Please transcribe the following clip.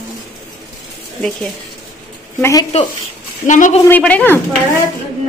देखिए महक तो नमक वमक नहीं पड़ेगा।